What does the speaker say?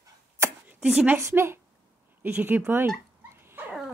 Did you miss me? Is you a good boy?